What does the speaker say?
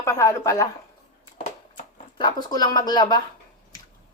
Pasado pala. Tapos ko lang maglaba.